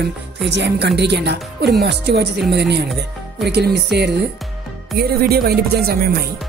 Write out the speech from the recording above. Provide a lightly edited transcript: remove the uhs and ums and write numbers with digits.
തീർച്ചയായും കണ്ടിരിക്കേണ്ട ഒരു must watch cinema തന്നെയാണിത്. ഒരിക്കലും മിസ് ചെയ്യരുത്. ഈ ഒരു video wind up ചെയ്യാൻ സമയമായി.